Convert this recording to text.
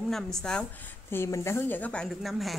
5, 6. Thì mình đã hướng dẫn các bạn được 5 hạt.